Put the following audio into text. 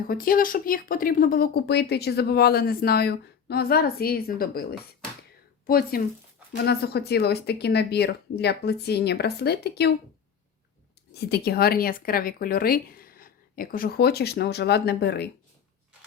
Хотіла, щоб їх потрібно було купити, чи забувала, не знаю. Ну, а зараз їй знадобились. Потім вона захотіла ось такий набір для плетіння браслетиків. Всі такі гарні яскраві кольори. Я кажу, хочеш, ну вже ладно, бери.